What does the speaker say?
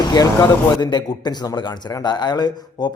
കേൾക്കാതെ പോയതിന്റെ ഗുട്ടൻസ് നമ്മൾ കാണിച്ചത് കണ്ട. അയാൾ.